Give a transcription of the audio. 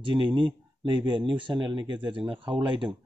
दिनैनि नैबे निउस चेनेलनि गेजेरजोंनो खावलायदों।